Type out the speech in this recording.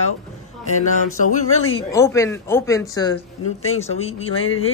And so we really open to new things. So we landed here.